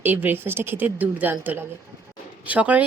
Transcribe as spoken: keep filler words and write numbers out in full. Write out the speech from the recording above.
এই ব্রেকফাস্টটা খেতে দুর্দান্ত লাগে। সকালের।